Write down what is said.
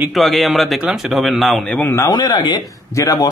একটু আগেই আমরা দেখলাম সেটা হবে নাউন, এবং নাউনের আগে যেটা